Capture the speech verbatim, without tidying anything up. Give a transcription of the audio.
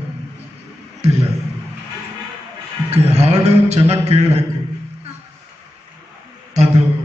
ಇಲ್ಲ. ಓಕೆ, ಹಾಡು ಚೆನ್ನಾಗಿ ಕೇಳಬೇಕು ಅದು.